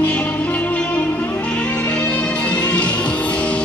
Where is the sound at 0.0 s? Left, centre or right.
Left.